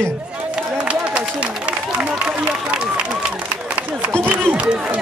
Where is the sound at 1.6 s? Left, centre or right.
Right.